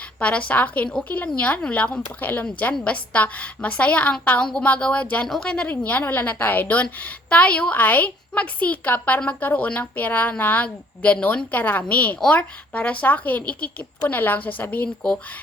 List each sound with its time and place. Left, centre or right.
0.2 s a woman's voice: centre